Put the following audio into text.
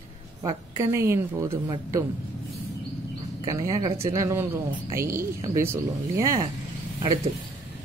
வக்கணையின் போது மட்டும், வக்கணையாக கிடச்சுன்னா என்ன பண்ணுவோம்? ஐ அப்படின்னு சொல்லுவோம் இல்லையா? அடுத்து.